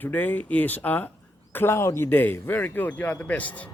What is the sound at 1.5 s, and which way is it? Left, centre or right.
A man's voice, left.